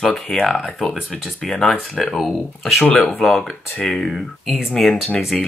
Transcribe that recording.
Vlog here. I thought this would just be a nice little, a short little vlog to ease me into New Zealand.